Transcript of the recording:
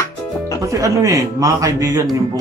Kasi ano eh, mga kaibigan, yung